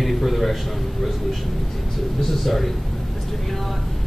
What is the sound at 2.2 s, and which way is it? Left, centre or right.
Speech, centre.